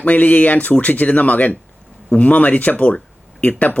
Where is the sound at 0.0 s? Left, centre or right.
Left.